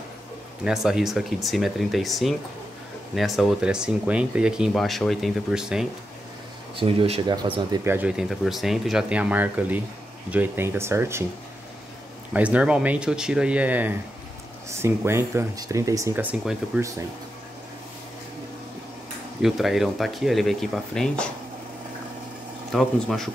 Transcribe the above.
Nessa risca aqui de cima é 35, nessa outra é 50 e aqui embaixo é 80%. Se um dia eu chegar a fazer uma TPA de 80%, já tem a marca ali de 80 certinho. Mas normalmente eu tiro aí é 50, de 35 a 50%. E o trairão tá aqui, ele veio aqui pra frente. Tá alguns machucados.